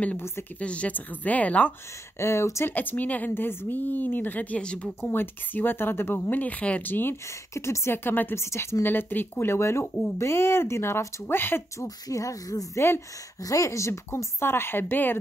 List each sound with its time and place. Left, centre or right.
0.6 s speech: left
2.1 s speech: left
2.7 s speech: left
4.6 s speech: centre
5.0 s speech: left
6.9 s speech: left
7.2 s speech: left
8.4 s speech: left
8.8 s speech: left
11.3 s speech: left
11.8 s speech: left
12.7 s speech: left
13.4 s speech: left
14.4 s speech: left